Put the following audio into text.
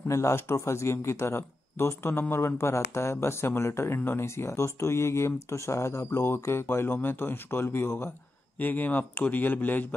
अपने लास्ट और first game की तरफ। दोस्तों नंबर 1 पर आता है बस सिमुलेटर इंडोनेशिया। दोस्तों ये गेम तो शायद आप लोगों के मोबाइलों में तो इंस्टॉल भी होगा। ये गेम आपको रियल विलेज।